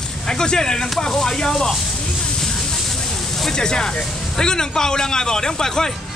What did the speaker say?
来，阁这来200块还要无？你食啥？你阁200有人爱无？200块。